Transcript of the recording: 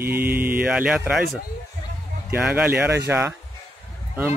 E ali atrás, ó, tem uma galera já andando.